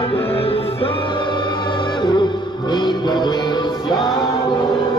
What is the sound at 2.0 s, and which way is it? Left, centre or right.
Music, centre.